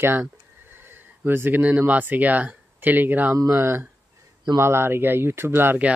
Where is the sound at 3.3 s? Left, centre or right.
Right.